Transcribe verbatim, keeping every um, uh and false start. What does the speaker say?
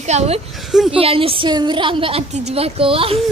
Jechały. Ja niosłem ramę, a ty dwa koła.